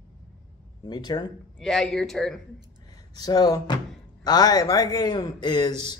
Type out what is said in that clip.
Me turn? Yeah, your turn. So, my game is